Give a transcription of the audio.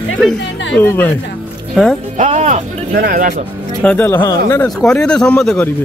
ଓ ଭାଇ, ହଁ ଚାଲ। ହଁ, ନା ନା, କରିବେ ତ ସମସ୍ତେ କରିବେ।